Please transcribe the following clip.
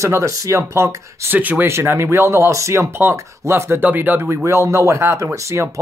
Another CM Punk situation. I mean, we all know how CM Punk left the WWE. We all know what happened with CM Punk.